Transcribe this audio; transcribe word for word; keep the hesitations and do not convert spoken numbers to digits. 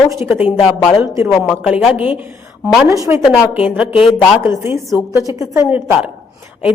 ಅಪೌಷ್ಟಿಕತೆಯಿಂದ ಬಳಲುತ್ತಿರುವ ಮಕ್ಕಳಿಗಾಗಿ ಮನಶ್ವೇತನ ಕೇಂದ್ರಕ್ಕೆ ದಾಖಲಿಸಿ ಸೂಕ್ತ ಚಿಕಿತ್ಸೆ ನೀಡುತ್ತಾರೆ.